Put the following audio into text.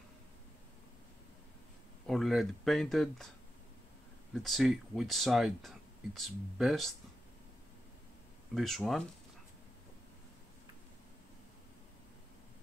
Already painted. Let's see which side it's best. This one.